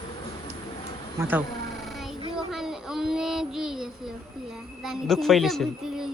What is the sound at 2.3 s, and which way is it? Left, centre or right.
Child singing, centre.